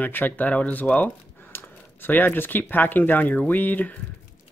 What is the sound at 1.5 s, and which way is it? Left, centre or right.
Speech, left.